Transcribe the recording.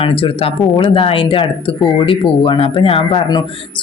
കാണിച്ചു കൊടുത്തു. അപ്പോൾ ഓളിതാ അതിന്റെ അടുത്ത് കൂടി പോവുകയാണ്. അപ്പോൾ ഞാൻ പറഞ്ഞു,